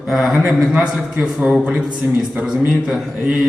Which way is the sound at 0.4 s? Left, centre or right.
Centre.